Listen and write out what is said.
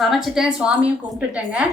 சமைச்சிட்டேன், சுவாமியும் கும்பிட்டுட்டேங்க.